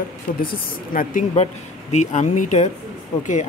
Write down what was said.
So this is nothing but the ammeter, okay.